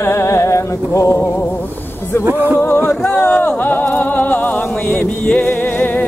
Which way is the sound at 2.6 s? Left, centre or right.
Left.